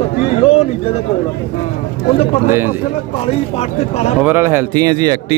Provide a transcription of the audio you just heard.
Overall healthy हैं जी, active.